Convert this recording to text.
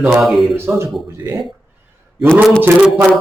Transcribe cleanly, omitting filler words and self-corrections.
더하기 a를 써주고, 그지? 요놈 제곱한.